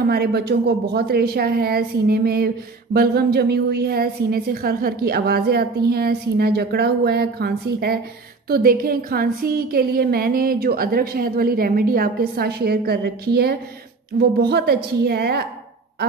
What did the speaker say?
हमारे बच्चों को बहुत रेशा है, सीने में बलगम जमी हुई है, सीने से खरखर की आवाज़ें आती हैं, सीना जकड़ा हुआ है, खांसी है। तो देखें, खांसी के लिए मैंने जो अदरक शहद वाली रेमेडी आपके साथ शेयर कर रखी है वो बहुत अच्छी है।